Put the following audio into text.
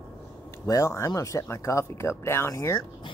Well, I'm going to set my coffee cup down here.